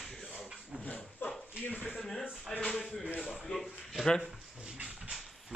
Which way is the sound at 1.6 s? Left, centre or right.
Left.